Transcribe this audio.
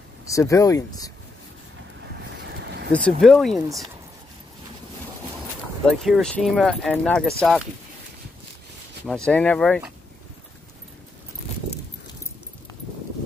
Civilians. The civilians, like Hiroshima and Nagasaki. Am I saying that right?